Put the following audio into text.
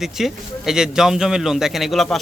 দিচ্ছি। এই যে জমজমের লোন দেখেন, এগুলো।